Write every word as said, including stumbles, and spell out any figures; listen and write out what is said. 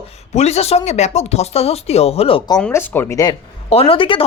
পুলিশের সঙ্গে ব্যাপক ধস্তাধস্তিও হলো কংগ্রেস কর্মীদের। অন্যদিকে।